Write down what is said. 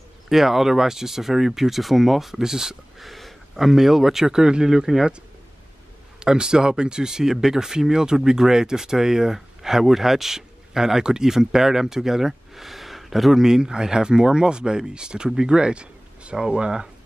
Yeah, otherwise just a very beautiful moth. This is a male, what you're currently looking at. I'm still hoping to see a bigger female. It would be great if they would hatch and I could even pair them together. That would mean I have more moth babies. That would be great. So.